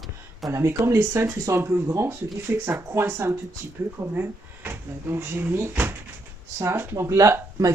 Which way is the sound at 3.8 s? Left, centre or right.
Right.